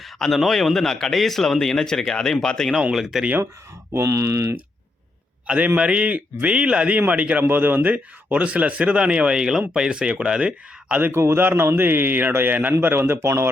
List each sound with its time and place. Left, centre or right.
0.0 s speech: centre
2.9 s speech: centre
3.9 s speech: right
5.5 s speech: right
7.4 s speech: right; by 10.9 s centre
11.3 s a man's voice: right